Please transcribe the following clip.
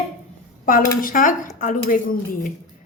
পালং শাক আলু বেগুন দিয়ে।